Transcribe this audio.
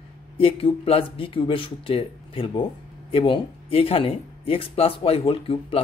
এ cube plus B কিউবের সূত্রে ফেলবো এবং এখানে x plus y whole cube plus.